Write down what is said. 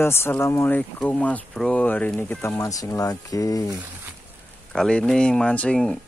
Assalamualaikum Mas Bro, hari ini kita mancing lagi. Kali ini mancing.